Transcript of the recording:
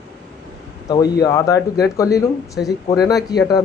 তা ওই আদা একটু গ্রেট করে নিলুম, সেই করে না কি একটা।